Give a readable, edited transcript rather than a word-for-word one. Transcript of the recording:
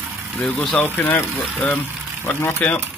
Ryugo's helping out, Ragnarok out.